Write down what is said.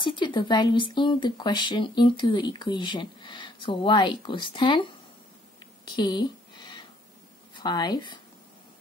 Substitute the values in the question into the equation. So y equals 10, k 5.